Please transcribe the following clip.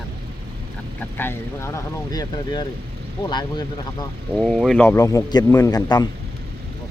กันไก่นี่เพิ่งเอาเนาะเขาลงเทียบแต่ละเดือนดิโอ้หลายหมื่นนะครับเนาะ โอ้ยรอบละ6-7 หมื่นขั้นต่ำ